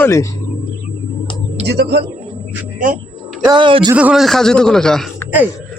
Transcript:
বলি। জুতো খোল। জুতো খুলে খা, জুতো খুলে খা। এই।